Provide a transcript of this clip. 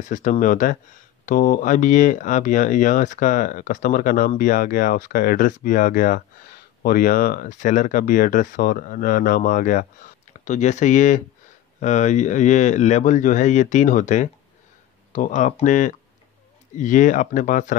System में होता है। तो अब ये आप यहाँ इसका कस्टमर का नाम भी आ गया, उसका एड्रेस भी आ गया और यहाँ सेलर का भी एड्रेस और नाम आ गया। तो जैसे ये लेबल जो है ये तीन होते हैं, तो आपने ये अपने पास।